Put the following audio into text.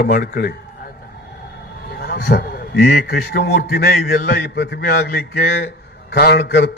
ಮಾಡ್ಕೊಳ್ಳಿ. ಈ ಕೃಷ್ಣಮೂರ್ತಿನೇ ಇದೆಲ್ಲ ಈ ಪ್ರತಿಮೆ ಆಗ್ಲಿಕ್ಕೆ ಕಾರಣಕರ್ತ.